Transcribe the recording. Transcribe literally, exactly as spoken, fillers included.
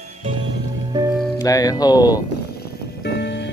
Đây hồ.